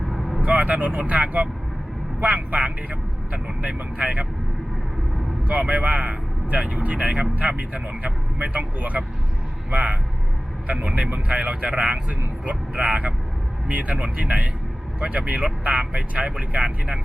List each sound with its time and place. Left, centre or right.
0.1 s vehicle: centre
0.4 s speech: right
5.5 s speech: right